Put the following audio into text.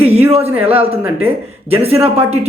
ఈ రోజున ఎలా వెళ్తుందంటే జనసేన పార్టీ